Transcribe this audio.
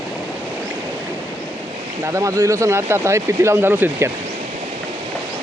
दादा माझं इलो ना, तर आता हे पिती लावून झालो इतक्यात.